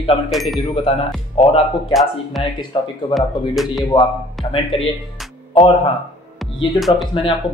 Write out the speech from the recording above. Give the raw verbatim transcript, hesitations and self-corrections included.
Comment करके जरूर बताना, और आपको क्या सीखना है, किस टॉपिक के ऊपर आपको वीडियो चाहिए वो आप कमेंट करिए। और हाँ, ये जो टॉपिक्स मैंने आपको